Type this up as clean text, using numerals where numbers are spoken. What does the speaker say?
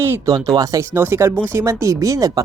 Tuwan-tuwa sa snow si Kalbong Seaman TV,